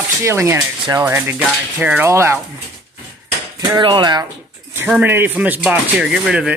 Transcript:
Ceiling in it, so I had the guy tear it all out. Tear it all out. Terminate it from this box here. Get rid of it.